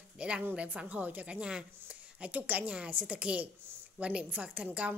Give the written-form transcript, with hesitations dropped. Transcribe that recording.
để đăng để phản hồi cho cả nhà. Chúc cả nhà sẽ thực hiện và niệm Phật thành công.